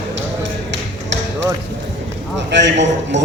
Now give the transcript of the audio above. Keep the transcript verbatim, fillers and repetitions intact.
Good.